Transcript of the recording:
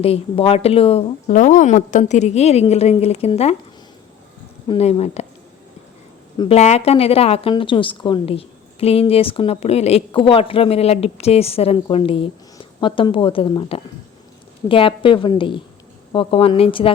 బాటిల్లో మొత్తం తిరిగి రింగులు రింగుల కింద ఉన్నాయన్నమాట. బ్లాక్ అనేది రాకుండా చూసుకోండి. క్లీన్ చేసుకున్నప్పుడు ఇలా ఎక్కువ వాటర్లో మీరు ఇలా డిప్ చేస్తారనుకోండి, మొత్తం పోతుంది అన్నమాట. గ్యాప్ ఇవ్వండి, ఒక 1 ఇంచ్ దాకా.